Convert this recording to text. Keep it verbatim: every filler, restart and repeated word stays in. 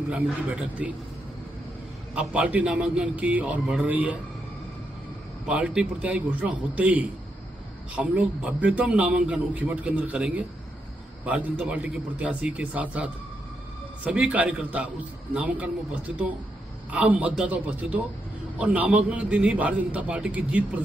ग्रामीण की बैठक थी। अब पार्टी नामांकन की ओर बढ़ रही है। पार्टी प्रत्याशी घोषणा होते ही हम लोग भव्यतम नामांकन ऊखीमठ के अंदर करेंगे। भारतीय जनता पार्टी के प्रत्याशी के साथ साथ सभी कार्यकर्ता उस नामांकन में उपस्थित हो, आम मतदाता उपस्थित हो और नामांकन के दिन ही भारतीय जनता पार्टी की जीत।